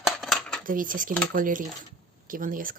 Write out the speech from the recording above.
Дивіться, скільки кольорів, які вони яскраві.